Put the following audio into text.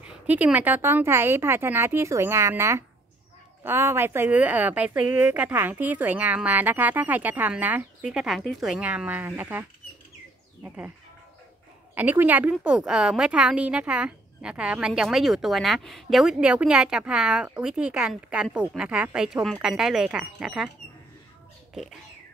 ที่จริงมันจะต้องใช้ภาชนะที่สวยงามนะ ก็ไปซื้อกระถางที่สวยงามมานะคะ ถ้าใครจะทำนะ ซื้อกระถางที่สวยงามมานะคะ อันนี้คุณยายเพิ่งปลูกเมื่อเช้านี้นะคะ มันยังไม่อยู่ตัวนะ เดี๋ยวคุณยายจะพาวิธีการปลูกนะคะ ไปชมกันได้เลยค่ะนะคะ โอเค